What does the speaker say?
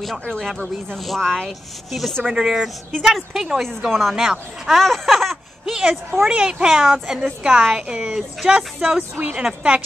We don't really have a reason why he was surrendered here. He's got his pig noises going on now. He is 48 pounds, and this guy is just so sweet and affectionate.